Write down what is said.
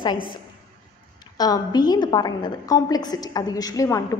Size. B എന്ന് പറയുന്നത് complexity, അത് യൂഷ്വലി 1 to